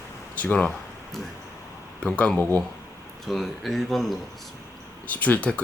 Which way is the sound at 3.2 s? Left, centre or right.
Centre.